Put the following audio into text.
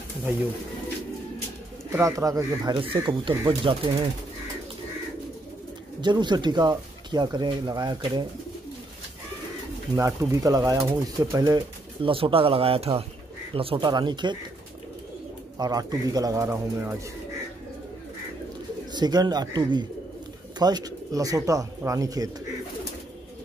भाइयों, तरह तरह के वायरस से कबूतर बच जाते हैं। ज़रूर से टीका किया करें, लगाया करें। मैं R2B का लगाया हूँ, इससे पहले लसोटा का लगाया था, लसोटा रानीखेत, और R2B का लगा रहा हूँ मैं आज। Second R2B, first LaSota Ranikhet.